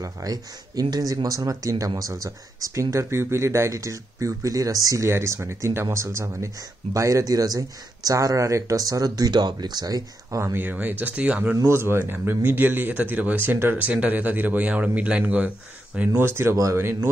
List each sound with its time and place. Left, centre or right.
0.0 s speech: right
10.4 s speech: right
11.6 s speech: right
16.2 s speech: right